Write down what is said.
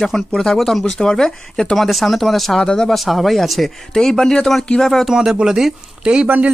যখন পড়ে থাকবো তখন বুঝতে পারবে যে তোমাদের সামনে তোমাদের সাহা দাদা বা সাহা ভাই আছে। তো এই বান্ডিলটা তোমার কীভাবে তোমাদের বলে দিই। তো এই বান্ডিল।